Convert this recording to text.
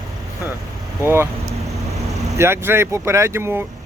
Бо, як вже і попередньому.